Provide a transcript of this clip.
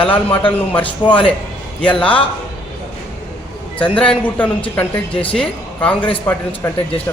దళాల మాటలు నువ్వు మర్చిపోవాలి. ఇలా చంద్రాయనగుట్ట నుంచి కంటెస్ట్ చేసి, కాంగ్రెస్ పార్టీ నుంచి కంటెస్ట్ చేసిన.